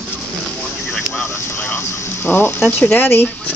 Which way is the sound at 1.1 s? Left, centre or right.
Left.